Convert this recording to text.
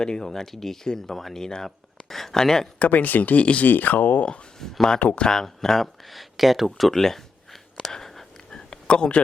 ก็ได้มีผลงานที่ดีขึ้นประมาณนี้นะครับ อันเนี้ยก็เป็นสิ่งที่อิชิเขามาถูกทางนะครับ แก้ถูกจุดเลย ก็คงจะ